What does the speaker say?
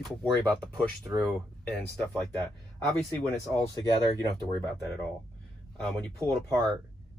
People worry about the push through and stuff like that. Obviously, when it's all together, you don't have to worry about that at all. When you pull it apart,